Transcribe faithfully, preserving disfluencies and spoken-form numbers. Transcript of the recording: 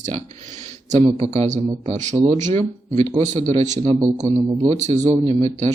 Це ми показуємо першу лоджію. Відкоси, до речі, на балконному блоці зовні ми теж.